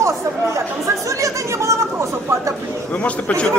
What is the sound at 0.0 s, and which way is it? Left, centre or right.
Chatter, right.